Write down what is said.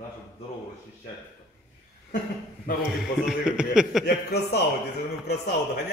Нашу дорогу розчищати. На руки посадив, як в красавиці, це ми в красаву доганяємо.